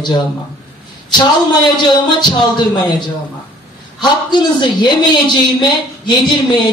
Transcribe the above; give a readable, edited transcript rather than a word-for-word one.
Çalmayacağıma, çaldırmayacağıma, hakkınızı yemeyeceğime, yedirmeyeceğime.